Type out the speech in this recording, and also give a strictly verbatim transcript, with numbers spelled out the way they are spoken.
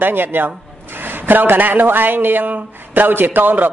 ទៅញាតិញោម។ ក្នុងខណៈនោះឯង នាងត្រូវជាកូន។